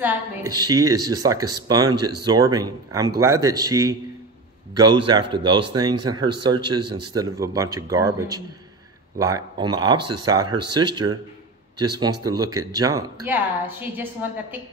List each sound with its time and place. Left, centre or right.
0.0 s speech: centre